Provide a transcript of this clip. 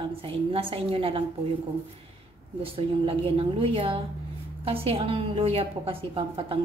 Nasa inyo na lang po yung kung gusto nyong lagyan ng luya. Kasi ang luya po kasi pampatanggal.